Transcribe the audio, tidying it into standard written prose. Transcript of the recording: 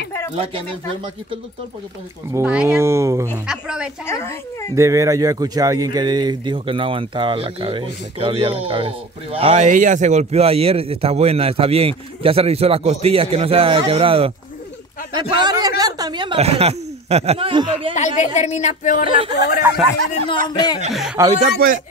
La que anda enferma, aquí está el doctor para que pase consulta. Aprovecha el De veras, yo escuché a alguien que dijo que no aguantaba la cabeza, que dolía la cabeza. Ah, ella se golpeó ayer, está buena, está bien. Ya se revisó las costillas, que no se ha quebrado. Me puedo arriesgar también, va. No, estoy bien. Tal vez termina peor la pobre, no, hombre. Ahorita puede.